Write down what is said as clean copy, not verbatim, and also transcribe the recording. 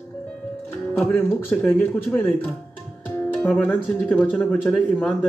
अपने मुख से कहेंगे कुछ भी नहीं था। बाबा नंद सिंह जी के वचनों पर चले, ईमानदार।